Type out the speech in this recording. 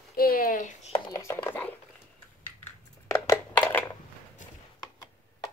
If you so desire.